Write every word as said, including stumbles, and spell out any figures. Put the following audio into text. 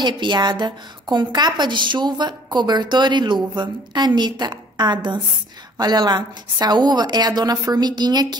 Arrepiada, com capa de chuva, cobertor e luva. Anita Adams. Olha lá, essa uva é a dona Formiguinha aqui.